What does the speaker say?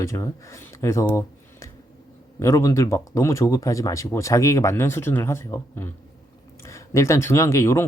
요즘은. 그래서 여러분들 막 너무 조급하지 마시고 자기에게 맞는 수준을 하세요. 근데 일단 중요한 게 이런.